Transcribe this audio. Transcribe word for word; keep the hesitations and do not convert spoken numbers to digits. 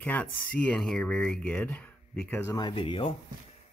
Can't see in here very good because of my video.